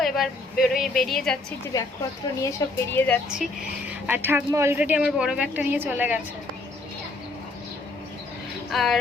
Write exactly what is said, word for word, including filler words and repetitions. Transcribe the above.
এবার বেরোয় বেরিয়ে যাচ্ছি, যে ব্যাগপত্র নিয়ে সব বেরিয়ে যাচ্ছি। আর ঠাকমা অলরেডি আমার বড় ব্যাগটা নিয়ে চলে গেছে। আর।